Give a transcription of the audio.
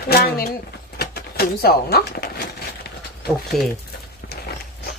ล่างเน้น02เนาะ โอเค